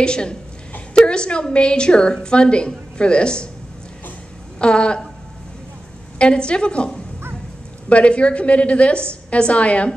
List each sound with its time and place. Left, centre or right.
0.0 s a woman's voice: centre
4.6 s a woman's voice: centre
6.1 s a woman's voice: centre